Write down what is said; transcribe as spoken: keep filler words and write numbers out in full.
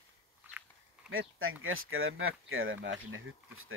Mettän keskelle mökkeilemään sinne hyttysten.